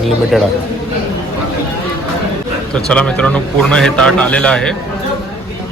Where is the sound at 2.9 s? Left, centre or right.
Centre.